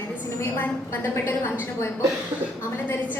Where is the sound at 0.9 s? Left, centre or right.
Left.